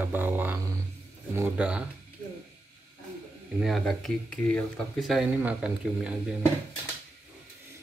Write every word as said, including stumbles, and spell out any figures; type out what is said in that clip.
Bawang muda. Ini ada kikil, tapi saya ini makan cumi aja nih.